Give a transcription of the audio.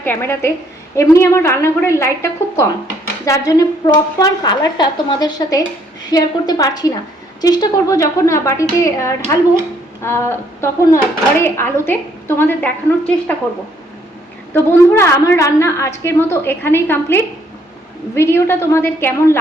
ক্যামেরাতে এমনি আমার রান্নাঘরের লাইটটা খুব কম, যার জন্য প্রপার কালারটা তোমাদের সাথে শেয়ার করতে পারছি না। চেষ্টা করব যখন বাটিতে ঢালবো তখন ঘরে আলোতে তোমাদের দেখানোর চেষ্টা করব। তো বন্ধুরা, আমার রান্না আজকের মতো এখানেই কমপ্লিট। ভিডিওটা তোমাদের কেমন